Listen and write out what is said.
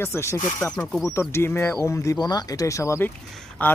আছে, সেক্ষেত্রে আপনার কবুতর ডিমে ওম দিব না, এটাই স্বাভাবিক। আর